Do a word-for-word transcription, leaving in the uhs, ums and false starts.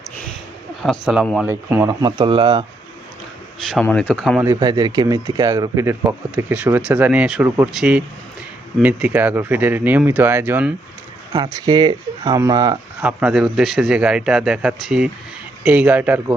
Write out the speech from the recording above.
আসসালামু আলাইকুম রহমতুল্লাহ। সম্মানিত খামারি ভাইদেরকে মৃত্তিকা আগ্রোফিডের পক্ষ থেকে শুভেচ্ছা জানিয়ে শুরু করছি মৃত্তিকা আগ্রোফিডের নিয়মিত আয়োজন। আজকে আমরা আপনাদের উদ্দেশ্যে যে গাড়িটা দেখাচ্ছি, এই গাড়িটার।